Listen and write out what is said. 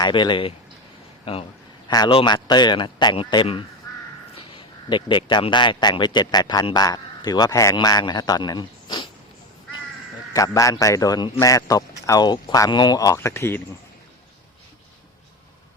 ายไปเลย ฮาโลมาสเตอร์นะ แต่งเต็ม เด็กๆจำได้แต่งไป7-8 พันบาท ถือว่าแพงมากนะฮะตอนนั้น กลับบ้านไปโดนแม่ตบเอาความโง่ออกสักทีหนึ่ง